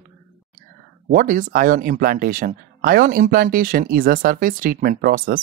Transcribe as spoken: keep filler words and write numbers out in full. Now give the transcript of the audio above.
What is ion implantation? Ion implantation is a surface treatment process.